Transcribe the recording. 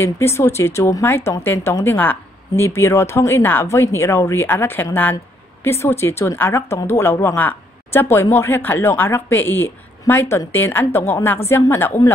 In Pi Suu Kyi cu hmaitong ten tong dingah Naypyidaw thonginn ah voihnih rori a ra thleng nain Pi Suu Kyi cun a rak tong duh lo ruangah ca poimawh hrekkhat lawng a rak pe ih hmaiton ten an tong awknak zianghman a um lo.